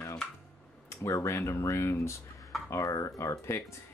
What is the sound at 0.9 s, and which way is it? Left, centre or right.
Speech, left.